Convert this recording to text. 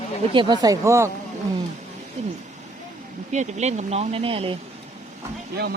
ไปเก็บมาใส่คอก ขึ้น เปรี้ยวจะไปเล่นกับน้องแน่ๆเลย เปรี้ยว